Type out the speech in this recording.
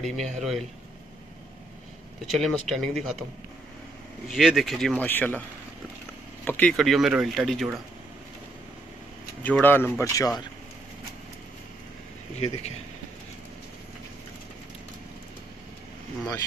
में है रॉयल। तो चलिए मैं स्टैंडिंग दिखाता हूँ। ये देखिए जी माशाल्लाह पक्की कड़ियों में रॉयल टैडी जोड़ा, जोड़ा नंबर 4। ये देखें। माशा।